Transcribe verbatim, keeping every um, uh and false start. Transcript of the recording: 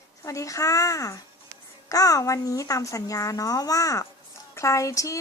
สวัสดีค่ะ ก็วันนี้ตามสัญญาเนาะว่าใครที่